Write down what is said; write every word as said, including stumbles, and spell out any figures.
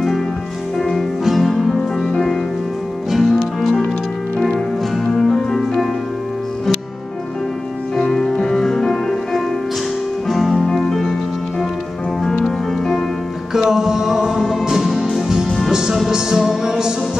D'acord, nosaltres som els.